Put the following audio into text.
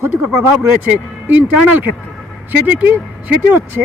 ক্ষতিকর প্রভাব রয়েছে ইন্টারনাল ক্ষেত্রে। সেটি কি? সেটি হচ্ছে